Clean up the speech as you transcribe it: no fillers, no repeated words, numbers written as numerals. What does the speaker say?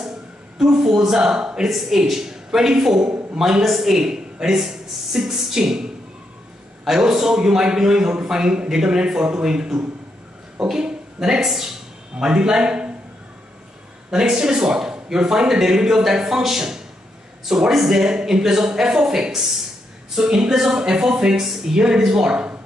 2 4s are, it is 8. 24 minus 8, it is 16. I also, you might be knowing how to find determinant for 2 into 2. Okay, the next, multiply. The next step is what? You will find the derivative of that function. So what is there in place of f of x? So in place of f of x, here it is what?